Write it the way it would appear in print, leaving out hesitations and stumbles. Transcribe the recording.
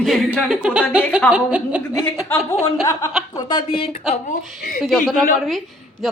এগুলো আমি কোথা দিয়ে খাবো? মুখ দিয়ে খাবো না কোথা দিয়ে খাবো? তুই যতটা পারবি।